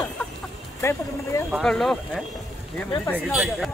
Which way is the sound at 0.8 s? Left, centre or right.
Centre.